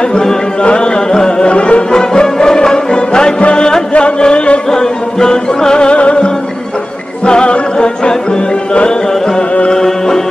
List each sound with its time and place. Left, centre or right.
0.1 s chant: centre
0.6 s music: left
1.5 s music: left
1.9 s music: left
3.3 s music: left
4.6 s music: left
5.9 s music: left
7.7 s music: left
9.7 s music: centre